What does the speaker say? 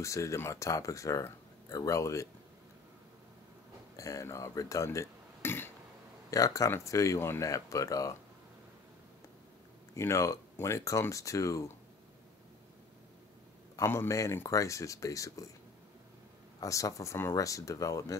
Said that my topics are irrelevant and redundant. Yeah, I kind of feel you on that, but you know, when it comes to, I'm a man in crisis, basically. I suffer from arrested development.